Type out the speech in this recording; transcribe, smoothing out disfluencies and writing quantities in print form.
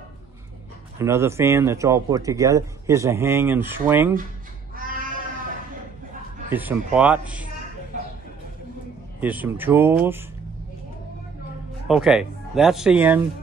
Another fan that's all put together. Here's a hang and swing. Here's some pots. Here's some tools. Okay, that's the end.